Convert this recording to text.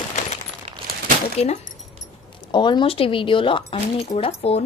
ఓకేనా? ఆల్మోస్ట్ ఈ వీడియోలో అన్నీ కూడా 4.